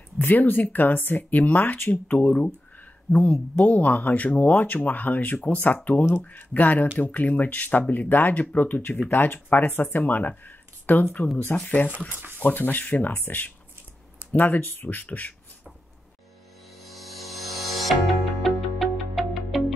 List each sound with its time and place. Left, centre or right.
0.3 s speech: left
12.1 s speech: right
12.4 s speech: left
16.9 s music: centre